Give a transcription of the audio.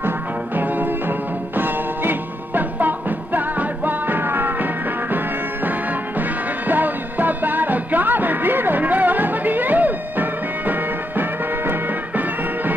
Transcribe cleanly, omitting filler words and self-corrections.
Eat up on the sidewalk. And don't eat stuff out of garbage either. You know what happened to you?